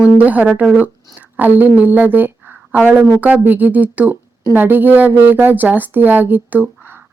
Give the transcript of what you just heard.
ಮುಂದೆ ಹೊರಟಳು, ಅಲ್ಲಿ ನಿಲ್ಲದೆ. ಅವಳ ಮುಖ ಬಿಗಿದಿತ್ತು. ನಡಿಗೆಯ ವೇಗ ಜಾಸ್ತಿಯಾಗಿತ್ತು.